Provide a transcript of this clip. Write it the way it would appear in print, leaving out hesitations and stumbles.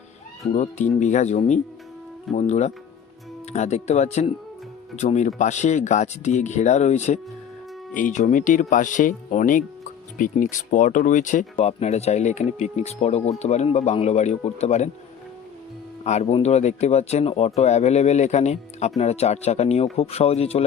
পুরো 3 বিঘা জমি বন্ধুরা। আর দেখতে পাচ্ছেন জমির পাশে গাছ দিয়ে ঘেরা রয়েছে। এই জমিটির পাশে অনেক পিকনিক স্পটও রয়েছে, তো আপনারা চাইলে এখানে পিকনিক স্পটও করতে পারেন বা বাংলো বাড়িও করতে পারেন। আর বন্ধুরা দেখতে পাচ্ছেন অটো অ্যাভেলেবেল এখানে, আপনারা চার চাকা নিয়েও খুব সহজেই চলে।